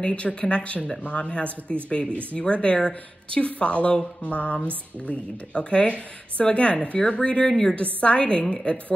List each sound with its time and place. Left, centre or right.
0.0 s speech: left
7.4 s a woman's voice: centre
7.7 s speech: left